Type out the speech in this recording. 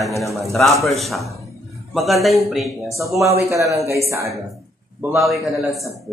Niya naman, rubber siya. Maganda yung print niya. So, bumawi ka na lang guys sa ano. Bumawi ka na lang sa